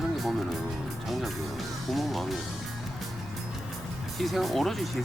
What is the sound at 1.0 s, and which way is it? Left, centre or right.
Music, centre.